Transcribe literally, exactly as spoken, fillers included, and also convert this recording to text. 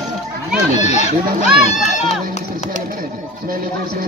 No good. Rebound battle. Nakuha ni Mister Suelo pa rin. Suelo jersey.